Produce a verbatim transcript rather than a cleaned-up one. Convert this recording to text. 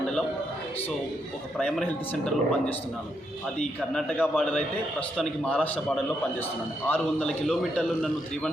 మండలం. సో ఒక primary health సెంటర్లో పనిచేస్తున్నాను. అది కర్ణాటక బార్డర్ అయితే ప్రస్తుతానికి మహారాష్ట్ర బార్డర్లో పనిచేస్తున్నాను. ఆరు వందల కిలోమీటర్లు నన్ను త్రీ వన్.